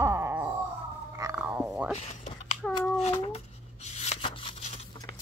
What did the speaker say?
Ow. Ow.